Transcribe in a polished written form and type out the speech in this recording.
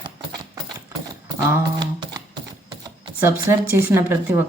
Subscribe చేసిన ప్రతి ఒక్క.